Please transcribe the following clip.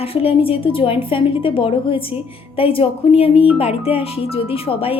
আসলে আমি যেহেতু জয়েন্ট ফ্যামিলিতে বড় হয়েছি, তাই যখনই আমি বাড়িতে আসি, যদি সবাই